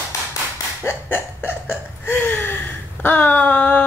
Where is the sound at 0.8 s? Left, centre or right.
Left.